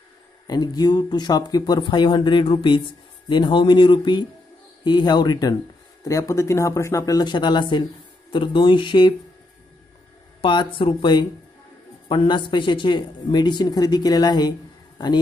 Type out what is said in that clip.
And give to shopkeeper ₹500, then how many rupee he have return? तर या पद्धतीने हा प्रश्न आपल्या लक्षात आला असेल. तर 205 रुपये 50 पैशाचे मेडिसिन खरेदी केलेलं आहे. आणि.